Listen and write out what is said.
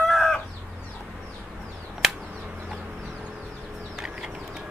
(no speech)